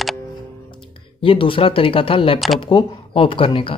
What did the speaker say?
ये दूसरा तरीका था लैपटॉप को ऑफ करने का।